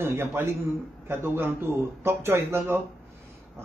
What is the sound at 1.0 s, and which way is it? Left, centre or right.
Speech, right.